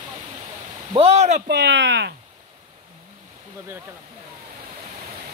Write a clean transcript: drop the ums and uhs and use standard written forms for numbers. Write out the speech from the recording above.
Bora, pá! Tudo a ver aquela.